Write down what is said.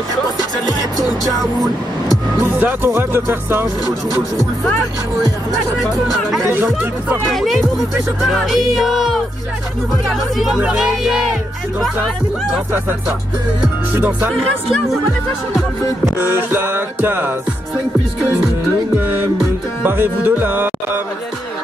Lisa, ton rêve de faire ça. Les gens qui partout. Je suis dans ça, dans sa salsa. Je suis dans ça. Reste là, on va mettre la chambre. Que je la casse. Barrez-vous de là.